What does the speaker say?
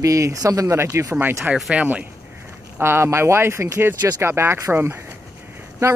Be something that I do for my entire family. My wife and kids just got back from not